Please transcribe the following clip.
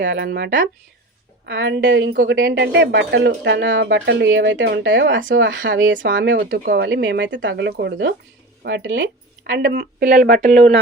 చేయాలన్నమాట. అండ్ ఇంకొకటి ఏంటంటే బట్టలు, తన బట్టలు ఏవైతే ఉంటాయో సో అవి స్వామి ఉతుక్కోవాలి, మేమైతే తగలకూడదు వాటిని. అండ్ పిల్లల బట్టలు, నా